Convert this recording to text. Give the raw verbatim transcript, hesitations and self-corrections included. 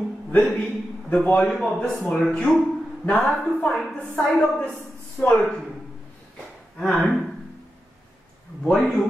Will be the volume of the smaller cube. Now I have to find the side of this smaller cube, and volume.